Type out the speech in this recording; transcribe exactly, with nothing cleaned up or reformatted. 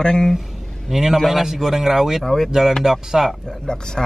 Goreng. Ini namanya Jalan nasi goreng rawit, Rawit. Jalan Daksa. Daksa.